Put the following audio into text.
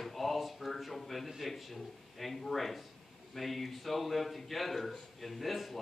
All spiritual benediction and grace. May you so live together in this life.